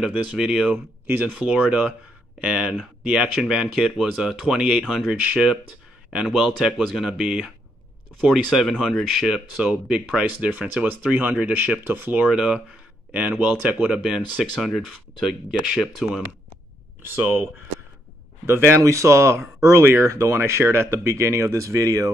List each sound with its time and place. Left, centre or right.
0.0 s speech: centre
8.5 s speech: centre
9.3 s speech: centre
12.3 s speech: centre
14.4 s speech: centre
17.1 s speech: right
18.8 s speech: right